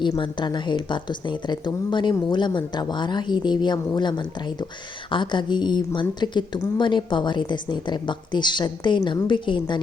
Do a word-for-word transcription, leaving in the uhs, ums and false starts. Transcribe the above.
ಈ ಮಂತ್ರನ ಹೇಳಬಾರ್ದು ಸ್ನೇಹಿತರೆ. ತುಂಬಾ ಮೂಲ ಮಂತ್ರ, ವಾರಾಹಿ ದೇವಿಯ ಮೂಲ ಮಂತ್ರ ಇದು. ಹಾಗಾಗಿ ಈ ಮಂತ್ರಕ್ಕೆ ತುಂಬಾ ಪವರ್ ಇದೆ ಸ್ನೇಹಿತರೆ. ಭಕ್ತಿ, ಶ್ರದ್ಧೆ, ನಂಬಿಕೆಯಿಂದ.